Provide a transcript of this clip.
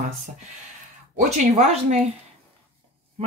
Очень важный.